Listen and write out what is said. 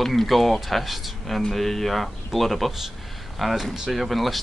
Blood and gore test in the Bludderbus, and as you can see, I've enlisted